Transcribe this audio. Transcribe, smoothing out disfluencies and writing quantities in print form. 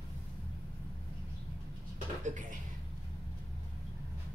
Okay.